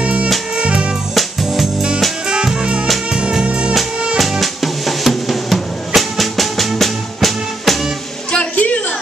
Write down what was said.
Tequila.